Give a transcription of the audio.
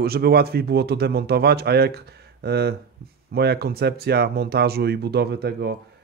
Żeby łatwiej było to demontować, a jak moja koncepcja montażu i budowy tego